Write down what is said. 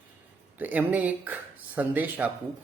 તો એમને એક સંદેશ આપું.